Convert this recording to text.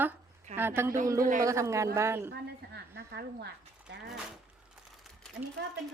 ทั้งดูลูกแล้วก็ทำงานบ้าน บ้านได้สะอาดนะคะลุงหว่างจ้า อันนี้ก็เป็น